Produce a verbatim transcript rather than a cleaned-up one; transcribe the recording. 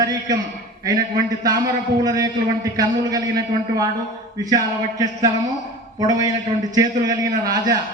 పుండరీకం అయినటువంటి తామర పువ్వుల రేకులు వంటి కన్నులు కలిగినటువంటి వాడు, విశాల వక్షస్థలము, పొడవైనటువంటి చేతులు కలిగిన రాజా.